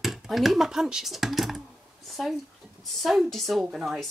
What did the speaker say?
I need my punches. Oh, so disorganised.